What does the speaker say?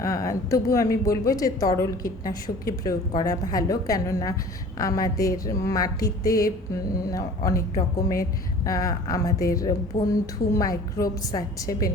তবু আমি বলবো যে তরল কীটনাশকই প্রয়োগ করা ভালো, কেননা আমাদের মাটিতে অনেক রকমের আমাদের বন্ধু মাইক্রোবস আছে।